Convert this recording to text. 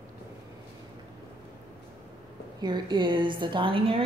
Here is the dining area.